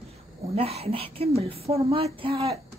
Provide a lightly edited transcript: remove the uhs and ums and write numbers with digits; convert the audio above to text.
ونحكم الفورمة تاع.